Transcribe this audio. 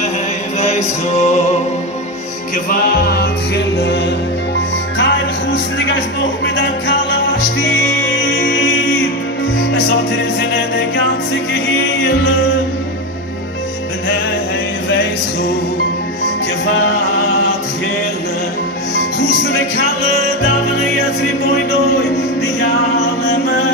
ביתך כבתחילה. טייערע חתן, דו גייסט בויען מיט דיין כלה א שטוב, עס האט איר אינזינען די גאנצע קהילה. בנה ביתך כבתחילה. חתן וכלה דאווענען יעצט רבונו דעלמא.